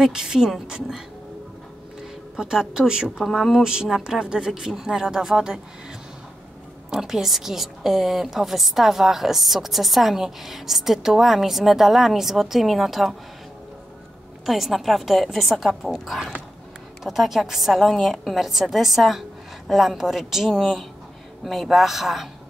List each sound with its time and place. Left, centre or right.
0.0 s speech: centre
2.3 s speech: centre
3.2 s a woman's voice: centre
3.6 s speech: centre
6.9 s a woman's voice: centre
14.4 s a woman's voice: centre
20.5 s a woman's voice: centre